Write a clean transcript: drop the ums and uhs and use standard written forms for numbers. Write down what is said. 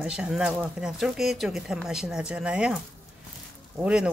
맛이 안 나고 그냥 쫄깃쫄깃한 맛이 나잖아요. 오래.